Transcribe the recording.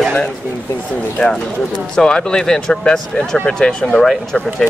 Isn't it? Yeah. So I believe the best interpretation, the right interpretation.